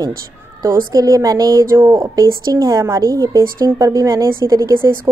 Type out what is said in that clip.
Inch. तो उसके लिए मैंने ये जो पेस्टिंग है हमारी, ये पेस्टिंग पर भी मैंने इसी तरीके से इसको